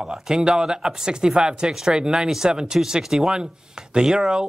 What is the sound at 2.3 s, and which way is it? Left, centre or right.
Speech, centre.